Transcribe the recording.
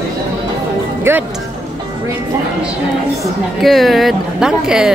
Good. Good. Danke.